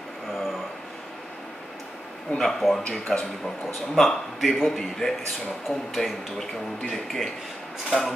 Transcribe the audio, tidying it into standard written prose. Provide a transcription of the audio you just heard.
un appoggio in caso di qualcosa. Ma devo dire, e sono contento perché vuol dire che stanno